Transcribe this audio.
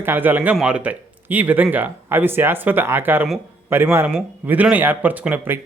కణజాలంగా మారుతాయి. ఈ విధంగా అవి శాశ్వత ఆకారము, పరిమాణము, విధులను ఏర్పరచుకునే.